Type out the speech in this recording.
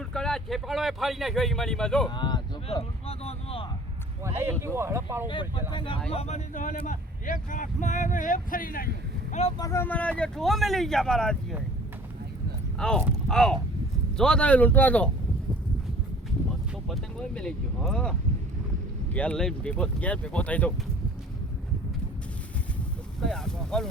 કર્યા, થેપાળો એ ફાડી નાખ્યો ઈમાં ને ઈમાં જો. હા, જો કે. લૂંટવા તો જો. ઓલે એટલી ઓહળો પાડવો પડશે. પતંગ હાથમાં આવવાની તો હાલે એમાં એક હાથમાં આવ્યો તો એક ફરી નાખ્યો. અને પાછા મારા જે ઠુઓ મેલી ગયા મારા જે. આવો આવો, જો તમે લૂંટવા દો. તો પતંગ હોય મેલી ગયો. હા, ઘેર લઈને ભેગો, ઘેર ભેગો થઈ જાઉં. કઈ આગળ.